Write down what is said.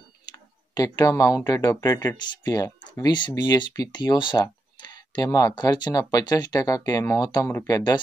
Tractor mounted operated sprayer 20 બીએચપીથી ઓછા, તેમાં ખર્ચના 50% કે મહત્તમ રૂપિયા 10.